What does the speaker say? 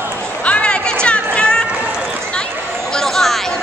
All right, good job, Sarah. Tonight? A little high.